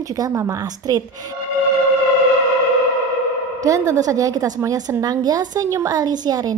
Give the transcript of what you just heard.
Juga Mama Astrid. Dan tentu saja kita semuanya senang ya senyum Alicia.